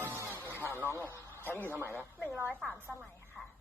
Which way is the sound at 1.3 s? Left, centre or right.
Left.